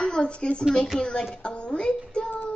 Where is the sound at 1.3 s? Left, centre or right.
Left.